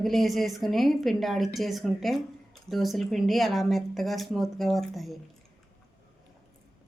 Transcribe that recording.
వేసేసుకుని పిండి ఆడిచ్చేసుకుంటే దోశల పిండి అలా మెత్తగా స్మూత్గా వస్తాయి.